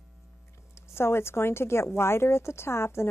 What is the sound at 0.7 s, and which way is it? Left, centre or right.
Speech, left.